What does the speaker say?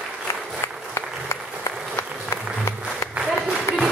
Перш ніж